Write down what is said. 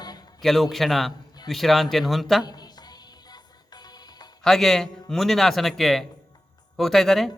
ಕೆಲವು ಕ್ಷಣ ವಿಶ್ರಾಂತಿಯನ್ನು ಹೊಂದ್ತಾ ಹಾಗೆ ಮುಂದಿನ ಆಸನಕ್ಕೆ ಹೋಗ್ತಾ ಇದ್ದಾರೆ.